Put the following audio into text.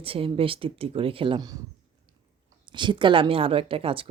বেশ তৃপ্তি করে খেলাম। শীতকালে আমি আরও একটা কাজ।